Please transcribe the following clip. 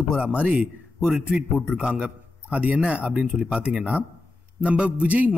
போகிற மாதிரி ஒரு ட்வீட் போட்டிருக்காங்க. அது என்ன அப்படின்னு சொல்லி பார்த்தீங்கன்னா, நம்ம விஜய்.